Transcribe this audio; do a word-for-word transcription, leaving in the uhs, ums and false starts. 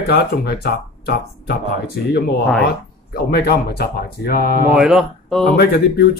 仲係雜雜雜牌子咁，我話嚇 Omega 唔係雜牌子啦。咪係咯，都 Omega 啲錶。